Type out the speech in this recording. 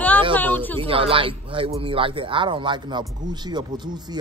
Ever in your life play with me like that. I don't like no Pakuchi or Patusi.